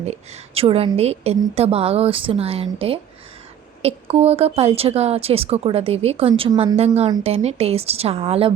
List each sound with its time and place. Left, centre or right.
0.0 s a woman's voice: right